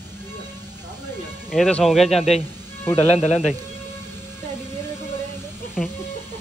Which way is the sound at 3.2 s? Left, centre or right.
Left.